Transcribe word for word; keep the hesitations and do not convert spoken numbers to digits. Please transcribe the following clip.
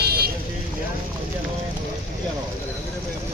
એંસી, નેવું, અગિયારસો, અગિયારસો.